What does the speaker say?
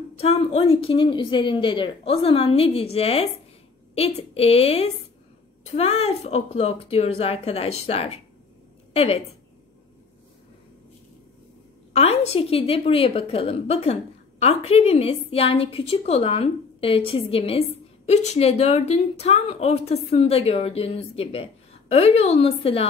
Tam 12'nin üzerindedir. O zaman ne diyeceğiz? It is 12 o'clock diyoruz arkadaşlar. Evet. Aynı şekilde buraya bakalım. Bakın, akrebimiz, yani küçük olan çizgimiz 3 ile 4'ün tam ortasında gördüğünüz gibi. Öyle olması lazım.